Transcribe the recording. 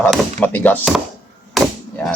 Lahat matigas. Yan.